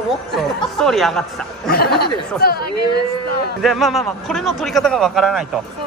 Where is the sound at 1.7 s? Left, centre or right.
Left.